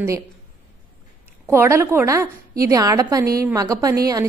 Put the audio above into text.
కోడలు కూడా ఇది ఆడపని మగపని అని.